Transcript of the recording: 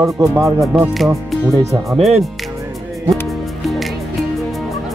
मार्ग नष्ट हुनेछ। आमेन।